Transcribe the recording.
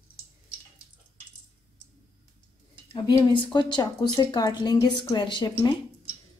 अभी हम इसको चाकू से काट लेंगे स्क्वायर शेप में।